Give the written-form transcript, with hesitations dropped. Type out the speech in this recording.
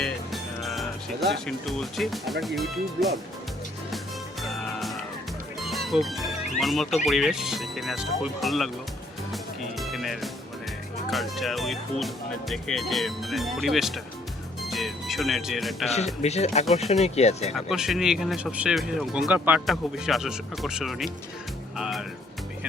সিন্টু বলছি। আপনার কি ইউটিউব ব্লগ? খুব মনমতো পরিবেশ এখানে আসলে খুবই ভালো লাগলো। কি এখানের মানে কালচার, ওই ফুল মানে দেখে যে মানে পরিবেশটা, যে মিশনের যে একটা বিশেষ বিশেষ আকর্ষণীয় কি আছে এখানে? আকর্ষণীয় এখানে সবচেয়ে বেশি গঙ্গার পাড়টা খুব বেশি আকর্ষণীয়। আর এখানে।